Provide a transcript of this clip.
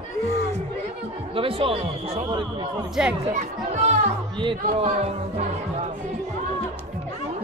Dove sono? Sono fuori qui, fuori. Jack. Pietro, non so come si chiama.